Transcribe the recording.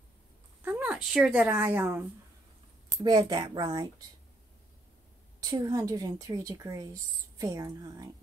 I'm not sure that I read that right. 203 degrees Fahrenheit.